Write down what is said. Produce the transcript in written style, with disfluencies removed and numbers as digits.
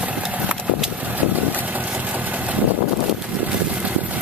(no speech)